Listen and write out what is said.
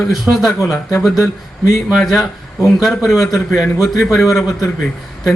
विश्वास दाखवला, त्याबद्दल मी माझ्या ओंकार परिवारातर्फे आणि बोत्री परिवारातर्फे.